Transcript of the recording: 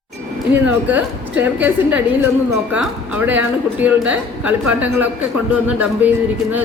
ഇനി നമുക്ക് സ്റ്റെയർ കേസിന്റെ അടിയിലൊന്ന് നോക്കാം. അവിടെയാണ് കുട്ടികളുടെ കളിപ്പാട്ടങ്ങളൊക്കെ കൊണ്ടുവന്ന് ഡംപ് ചെയ്തിരിക്കുന്നത്.